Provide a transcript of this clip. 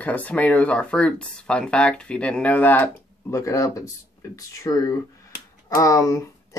Because tomatoes are fruits. Fun fact, if you didn't know that, look it up. It's true.